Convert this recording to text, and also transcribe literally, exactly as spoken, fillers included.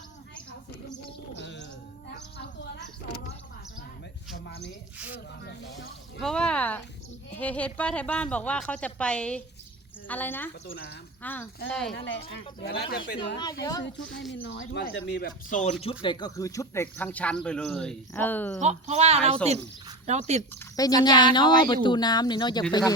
ให้เขาสีชมพู เออ แล้วเอาตัวละสองร้อยกว่าบาทก็ได้ ไม่ประมาณนี้ เออประมาณนี้เนาะ เพราะว่าเฮเฮดป้าไทยบ้านบอกว่าเขาจะไปอะไรนะ ประตูน้ำ อ่าใช่ นั่นแหละอ่ะ แต่น่าจะเป็น ให้ซื้อชุดให้มินน้อยด้วย มันจะมีแบบโซนชุดเด็กก็คือชุดเด็กทั้งชั้นไปเลย เออ เพราะเพราะว่าเราติดเราติด เป็นยังไงเนาะประตูน้ำเนี่ยเนาะอยากไปเห็น